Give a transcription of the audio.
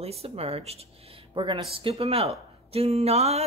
Submerged. We're going to scoop them out. Do not